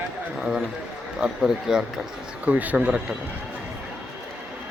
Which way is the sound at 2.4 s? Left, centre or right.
Right.